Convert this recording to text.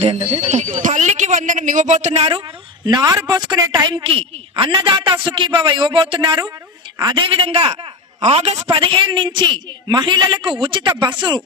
తల్లికి వందనం ఇవ్వబోతున్నారు. నారు పోసుకునే టైంకి అన్నదాత సుఖీభవ ఇవ్వబోతున్నారు. అదేవిధంగా ఆగస్ట్ 15 నుంచి మహిళలకు ఉచిత బస్సు.